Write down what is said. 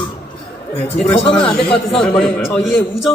네, 두 분의 더 가면 안 될 것 같아서 할 말이 없나요? 저희의 우정.